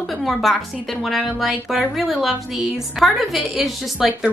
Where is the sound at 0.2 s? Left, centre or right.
Centre.